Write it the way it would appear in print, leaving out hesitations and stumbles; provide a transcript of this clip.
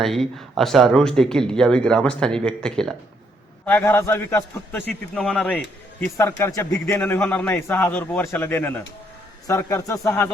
नाही, असा रोष देखील यावेळी ग्रामस्थांनी व्यक्त केला. घराचा विकास फक्त शेतीतनं होणार आहे, ही सरकारच्या भीक देण्यानं होणार नाही. 6,000 रुपये वर्षाला देण्यानं सरकारचं 6,000.